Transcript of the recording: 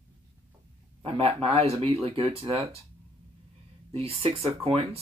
My eyes immediately go to that. The Six of Coins.